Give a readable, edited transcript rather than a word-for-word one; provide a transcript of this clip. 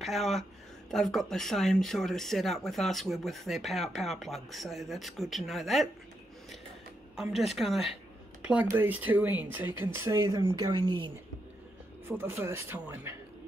Power. They've got the same sort of setup with us, with their Powerplugs, so that's good to know that. I'm just going to plug these two in so you can see them going in for the first time.